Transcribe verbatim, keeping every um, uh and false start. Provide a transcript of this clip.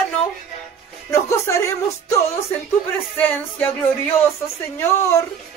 Nos gozaremos todos en tu presencia gloriosa, Señor.